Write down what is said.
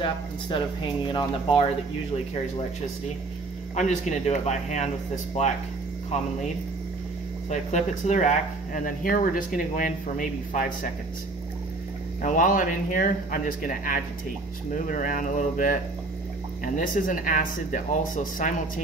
Instead of hanging it on the bar that usually carries electricity, I'm just going to do it by hand with this black common lead. So I clip it to the rack, and then here we're just going to go in for maybe 5 seconds. Now while I'm in here, I'm just going to agitate, just move it around a little bit. And this is an acid that also simultaneously